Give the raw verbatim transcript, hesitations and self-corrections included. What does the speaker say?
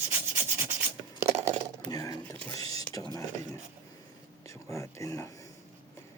Yan, tapos tsaka natin sukatin, no.